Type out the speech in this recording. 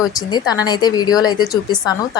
వచ్చింది. తననైతే వీడియోలో అయితే చూపిస్తాను.